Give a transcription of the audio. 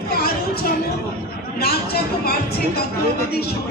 আরো চমক, রাত যত বাড়ছে তত আমাদের।